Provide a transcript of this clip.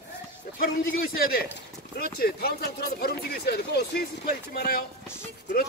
팔 움직이고 있어야 돼. 그렇지. 다음 사람 돌아서 바로 움직이고 있어야 돼. 그거 스위스 팔 잊지 말아요. 그렇지.